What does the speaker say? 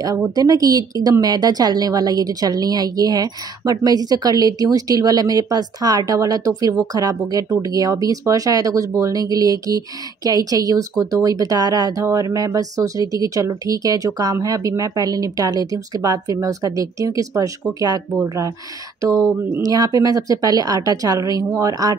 होते हैं ना कि ये एकदम मैदा चालने वाला ये जो चलनी है ये है, बट मैं इसी से कर लेती हूँ। स्टील वाला मेरे पास था, आटा वाला, तो फिर वो ख़राब हो गया, टूट गया। अभी स्पर्श आया था कुछ बोलने के लिए कि क्या ही चाहिए उसको, तो वही बता रहा था और मैं बस सोच रही थी कि चलो ठीक है, जो काम है अभी मैं पहले निपटा लेती हूँ, उसके बाद फिर मैं उसका देखती हूँ कि स्पर्श को क्या बोल रहा है। तो यहाँ पर मैं सबसे पहले आटा चाल रही हूँ और आटा।